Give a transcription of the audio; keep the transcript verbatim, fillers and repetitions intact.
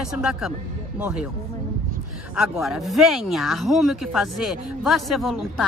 Em cima da cama. Morreu. Agora, venha, arrume o que fazer, vá ser voluntário.